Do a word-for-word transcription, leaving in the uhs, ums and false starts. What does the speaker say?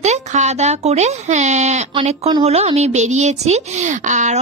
খাওয়া দাওয়া করে হ্যাঁ অনেকক্ষণ হলো আমি বেরিয়েছি। আর।